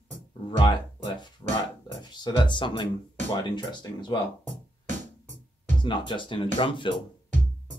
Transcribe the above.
Right, left, right, left. So that's something quite interesting as well. It's not just in a drum fill.